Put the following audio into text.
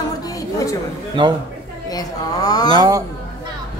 No. No.